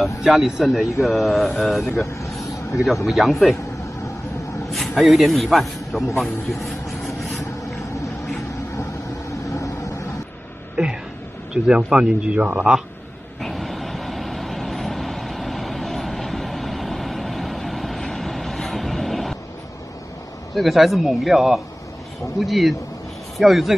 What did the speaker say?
家里剩的一个那个叫什么羊肺，还有一点米饭，全部放进去。哎呀，就这样放进去就好了啊。这个才是猛料啊！我估计要有这个。